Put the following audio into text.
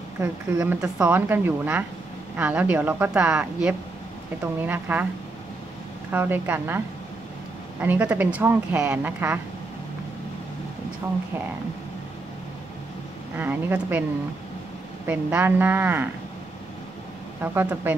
คือมันจะซ้อนกันอยู่นะ แล้วเดี๋ยวเราก็จะเย็บไปตรงนี้นะคะ เข้าด้วยกันนะ อันนี้ก็จะเป็นช่องแขนนะคะ เป็นช่องแขน อันนี้ก็จะเป็นด้านหน้า แล้วก็จะเป็น